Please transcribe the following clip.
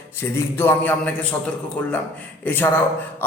সেদিক দিয়েও আমি আপনাকে সতর্ক করলাম। এছাড়াও।